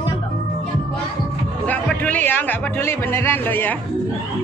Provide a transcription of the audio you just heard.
Nggak peduli ya, nggak peduli beneran loh ya.